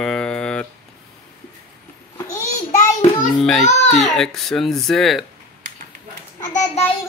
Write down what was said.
Mighty Action Z. Ada.